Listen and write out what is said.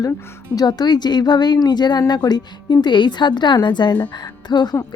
যতই যেইভাবেই নিজে রান্না করি কিন্তু এই স্বাদটা আনা যায় না। তো।